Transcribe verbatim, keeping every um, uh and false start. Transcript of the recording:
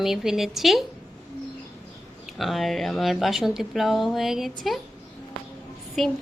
ফেলেছি আর আমার বাসন্তী পোলাও হয়ে গেছে। সিম্পল।